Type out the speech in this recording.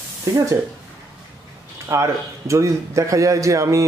ঠিক আছে? আর যদি দেখা যায় যে আমি